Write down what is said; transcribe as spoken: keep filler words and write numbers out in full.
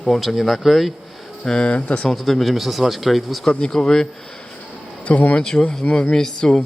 Połączenie na klej. E, tak samo tutaj będziemy stosować klej dwuskładnikowy. To w momencie, w miejscu.